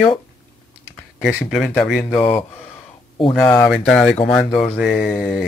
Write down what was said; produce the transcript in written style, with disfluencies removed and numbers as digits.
Que es simplemente abriendo una ventana de comandos de